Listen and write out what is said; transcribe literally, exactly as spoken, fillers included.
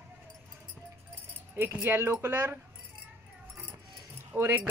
एक yellow colour और एक।